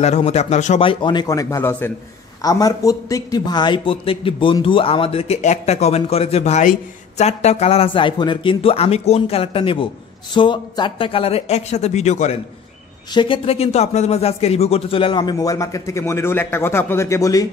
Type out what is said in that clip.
আল্লাহর রহমতে আপনারা সবাই অনেক অনেক ভালো আছেন। আমার প্রত্যেকটি ভাই, প্রত্যেকটি বন্ধু আমাদেরকে একটা কমেন্ট করে যে ভাই চারটা কালার আছে আইফোনের, কিন্তু আমি কোন কালারটা নেব? সো চারটা কালারে একসাথে ভিডিও করেন। সেক্ষেত্রে কিন্তু আপনাদের মাঝে আজকে রিভিউ করতে চলে এলাম আমি মোবাইল মার্কেট থেকে মনিরুল। একটা কথা আপনাদেরকে বলি,